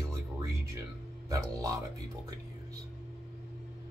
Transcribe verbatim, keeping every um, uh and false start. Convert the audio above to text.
Region that a lot of people could use.